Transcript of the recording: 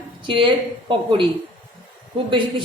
চিড়ের পকোড়ি। খুব বেশি।